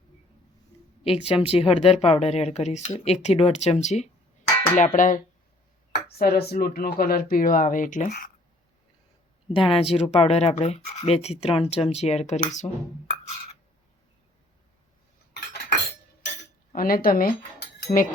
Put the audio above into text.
1 ચમચી હળદર powder add કરીશું, 1થી 1.5 ચમચી, એટલે આપણા સરસ લોટનો કલર પીળો આવે એટલે. ધાણા જીરું પાવડર આપણે 2થી 3 ચમચી એડ કરીશું. અને તમે મેં